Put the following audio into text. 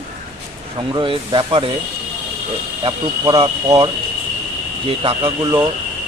সংগ্রহের ব্যাপারে অ্যাপ্রুভ করার পর যে টাকাগুলো।